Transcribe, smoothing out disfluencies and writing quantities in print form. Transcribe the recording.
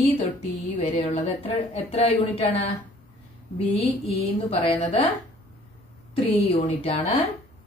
തൊട്ട് ഇ വരെയുള്ളത് എത്ര യൂണിറ്റ് ആണ്? BE എന്ന് പറയുന്നത് 3 യൂണിറ്റ് ആണ്.